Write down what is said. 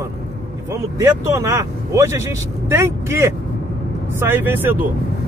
E vamos detonar. Hoje a gente tem que sair vencedor.